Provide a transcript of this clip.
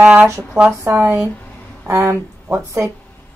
Dash, a plus sign. Let's say